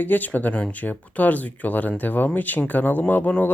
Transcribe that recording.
Geçmeden önce bu tarz videoların devamı için kanalıma abone.